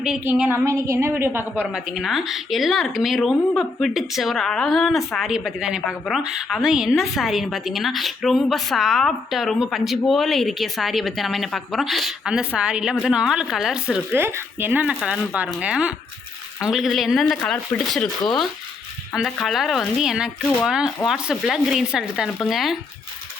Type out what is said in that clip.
எப்படி இருக்கீங்க? நம்ம இன்றைக்கி என்ன வீடியோ பார்க்க போகிறோம் பார்த்தீங்கன்னா, எல்லாருக்குமே ரொம்ப பிடிச்ச ஒரு அழகான சாரியை பற்றி தான் பார்க்க போகிறோம். அதான் என்ன சாரின்னு பார்த்தீங்கன்னா, ரொம்ப சாஃப்டாக ரொம்ப பஞ்சு போல் இருக்க சாரியை பற்றி நம்ம என்ன பார்க்க போகிறோம். அந்த சாரியில் மொத்தம் 4 கலர்ஸ் இருக்குது. என்னென்ன கலர்னு பாருங்கள். உங்களுக்கு இதில் எந்தெந்த கலர் பிடிச்சிருக்கோ அந்த கலரை வந்து எனக்கு வாட்ஸ்அப்பில் க்ரீன் ஷாட் எடுத்து அனுப்புங்க.